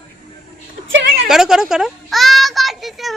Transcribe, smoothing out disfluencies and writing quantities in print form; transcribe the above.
করো করো করো।